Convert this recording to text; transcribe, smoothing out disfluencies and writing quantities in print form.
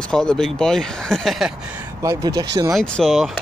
Call it the big boy light projection light. So.